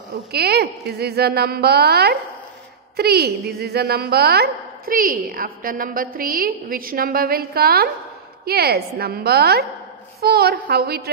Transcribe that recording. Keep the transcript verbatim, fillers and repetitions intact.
Okay, this is a number three. This is a number three. After number three, which number will come? Yes, number four. How we